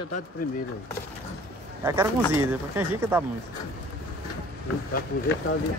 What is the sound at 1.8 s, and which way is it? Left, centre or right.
Speech, centre.